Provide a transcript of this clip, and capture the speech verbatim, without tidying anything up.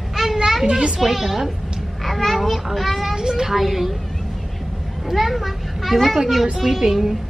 Did you just wake up? I love you. I was just tired. You look like you were sleeping.